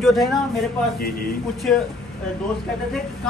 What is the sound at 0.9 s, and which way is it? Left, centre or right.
Speech, left.